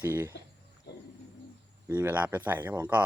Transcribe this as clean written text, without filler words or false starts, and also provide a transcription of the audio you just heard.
มีเวลาไปใส่ครับผมก็